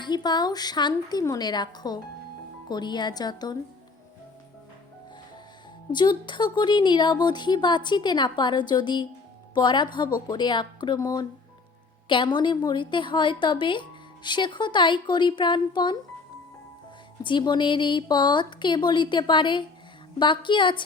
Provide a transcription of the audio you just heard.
পাও শান্তি মনে রাখো করিয়া যতন। যুদ্ধ করি নিরবধি বাঁচিতে না পারো যদি, পরাভব করে আক্রমণ, কেমনে মরিতে হয় তবে শেখো তাই করি প্রাণপণ। জীবনের এই পথ কে বলিতে পারে বাকি আছে।